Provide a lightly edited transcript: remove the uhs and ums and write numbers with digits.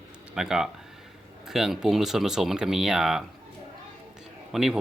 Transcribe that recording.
แล้วก็เครื่องปรุงหรือส่วนผสมมันก็มี วันนี้ผม